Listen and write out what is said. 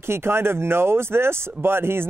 He kind of knows this, but he's